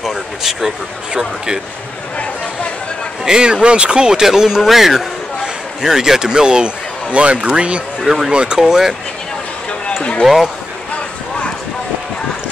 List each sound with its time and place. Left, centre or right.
0.0 s a sound: centre
1.1 s speech: centre
3.3 s a man's voice: centre
8.5 s speech: centre
10.2 s speech: centre